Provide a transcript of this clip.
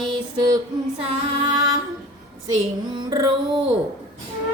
ศึกษา สิ่งรู้